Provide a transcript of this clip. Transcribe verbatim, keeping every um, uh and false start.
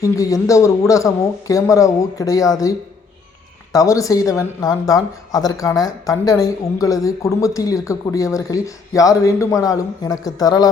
இங்கு எந்த ஒரு ஊடகமோ கேமராவோ கிடையாது. தவறு செய்தவன் நான் தான். அதற்கான தண்டனை உங்களது குடும்பத்தில் இருக்கக்கூடியவர்கள் யார் வேண்டுமானாலும் எனக்கு தரலாம்.